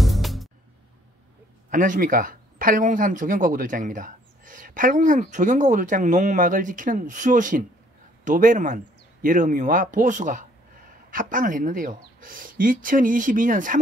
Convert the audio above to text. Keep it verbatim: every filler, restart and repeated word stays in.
안녕하십니까. 팔공산 조경과 구들장입니다. 팔공산 조경과 구들장 농막을 지키는 수호신 도베르만 여름이와 보수가 합방을 했는데요. 이천이십이 년 삼월